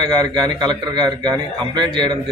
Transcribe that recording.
గారికి కానీ కలెక్టర్ గారికి కానీ కంప్లైంట్ చేయడం.